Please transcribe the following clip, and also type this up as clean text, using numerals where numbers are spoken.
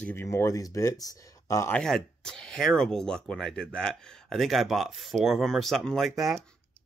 To give you more of these bits. I had terrible luck when I did that. I think I bought 4 of them or something like that.